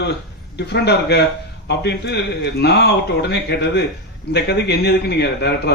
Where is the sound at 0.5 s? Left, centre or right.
Left.